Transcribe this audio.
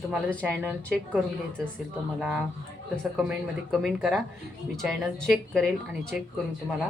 तुम्हाला जर channel check करून घ्यायचं असेल तर मला तसं कमेंटमध्ये कमेंट करा, मी चॅनल चेक करेल आणि चेक करून तुम्हाला.